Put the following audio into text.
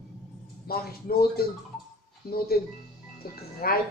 Mache ich nur den 3.